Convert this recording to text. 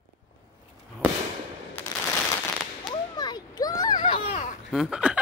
Oh my God!